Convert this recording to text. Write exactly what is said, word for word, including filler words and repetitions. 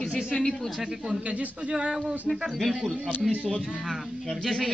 किसी से नहीं पूछा कि कौन क्या, जिसको जो आया वो उसने कर दिया। बिल्कुल अपनी सोच हाँ, जैसे।